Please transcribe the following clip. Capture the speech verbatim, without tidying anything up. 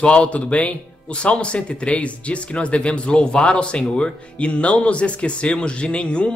Pessoal, tudo bem? O Salmo cento e três diz que nós devemos louvar ao Senhor e não nos esquecermos de nenhuma